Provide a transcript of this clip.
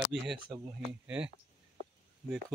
भी है, सब वहीं है। देखो।